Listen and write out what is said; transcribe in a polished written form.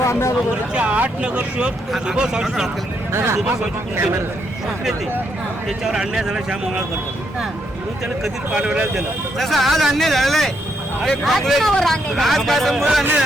काँग्रेसचे 8 नगरसेवक सुभाष सावजी सुटले ते, त्याच्यावर अन्याय झाला श्याम मंगळकर, म्हणून त्याने कधीच पाडवायला दिलं. जसं आज अन्याय झालेला आहे, आज कोणावर अन्याय झाला? आज काय संपूर्ण अन्याय.